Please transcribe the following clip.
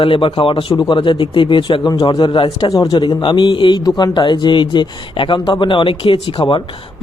তাহলে এবার খাওয়াটা শুরু করা যায়। দেখতেই পেয়েছো একদম ঝরঝরে রাইসটা ঝরঝরে। কিন্তু আমি এই দোকানটায় যে একান্ত আপনে অনেক খেয়েছি খাবার,